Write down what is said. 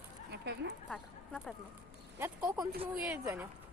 Na pewno? Tak, na pewno. Ja tylko kontynuuję jedzenie.